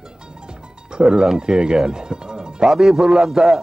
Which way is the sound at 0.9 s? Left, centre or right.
Right.